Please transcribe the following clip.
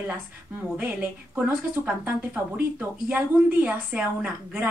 Modele, conozca a su cantante favorito y algún día sea una gran